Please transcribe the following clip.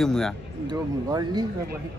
မုၢ်ဧါ, ဒိမုၢ်ဂီၤလံ.